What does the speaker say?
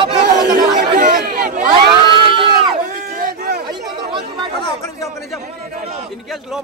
500 కోట్లు.